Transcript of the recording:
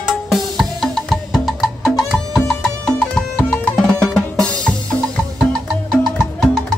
(no speech)